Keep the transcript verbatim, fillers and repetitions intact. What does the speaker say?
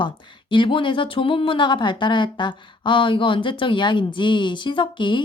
일본에서 조몬 문화가 발달하였다. 어, 이거 언제적 이야기인지 신석기.